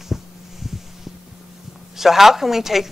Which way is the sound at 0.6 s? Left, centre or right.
Centre.